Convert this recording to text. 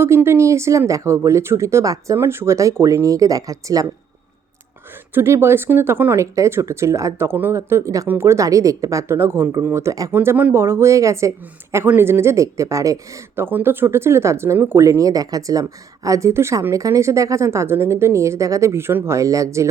কিন্তু নিয়ে এসেছিলাম দেখাবো বলে। ছুটি তো বাচ্চা আমার সুখে, তাই কোলে নিয়ে গিয়ে দেখাচ্ছিলাম। ছুটির বয়স কিন্তু তখন অনেকটাই ছোটো ছিল, আর তখনও এত এরকম করে দাঁড়িয়ে দেখতে পারতো না ঘন্টুর মতো। এখন যেমন বড় হয়ে গেছে, এখন নিজে নিজে দেখতে পারে। তখন তো ছোটো ছিল, তার জন্য আমি কোলে নিয়ে দেখাচ্ছিলাম। আর যেহেতু সামনেখানে এসে দেখাচ্ছিলাম, তার জন্য কিন্তু নিয়ে এসে দেখাতে ভীষণ ভয় লাগছিল।